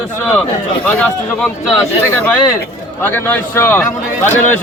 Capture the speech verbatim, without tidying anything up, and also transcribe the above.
পাকে আটশো পঞ্চাশ, এটা বাইরের পাকে নয়শো, পাকে নয়শো।